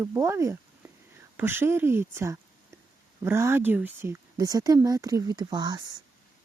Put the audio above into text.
Любові поширюється в радіусі 10 метрів від вас.